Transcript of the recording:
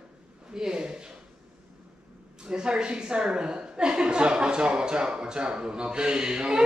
Yeah. It's Hershey syrup. Watch out, watch out, watch out, watch out. No, don't play with me.